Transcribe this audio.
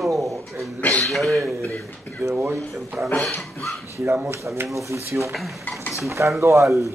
El día de hoy temprano giramos también un oficio citando al